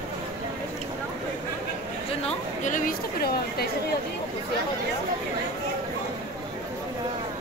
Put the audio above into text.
Yo no, yo lo he visto, pero te he seguido a ti. Digo, pues sí, hago.